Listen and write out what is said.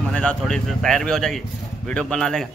मैंने कहा थोड़ी सी सैर भी हो जाएगी, वीडियो बना लेंगे।